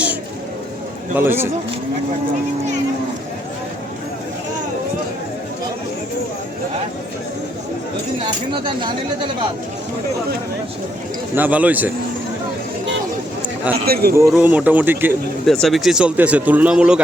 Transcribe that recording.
ভালো হয়েছে। না, ভালো হয়েছে। গরু মোটামুটি বেচা বিক্রি চলতেছে তুলনামূলক।